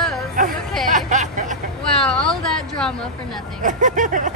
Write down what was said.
Okay. Wow, all that drama for nothing.